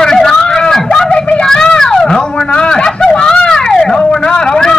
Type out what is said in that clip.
You are! You're roughing me up! No, we're not. Yes, you are! No, we're not. Hold on.